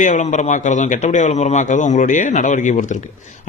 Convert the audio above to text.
விளம்பரமாக்குறதும் கெட்டபடியாக விளம்பரமாக்குறதும் உங்களுடைய நடவடிக்கையை பொறுத்து இருக்கு.